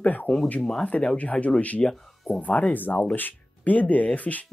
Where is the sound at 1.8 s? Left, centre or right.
Centre.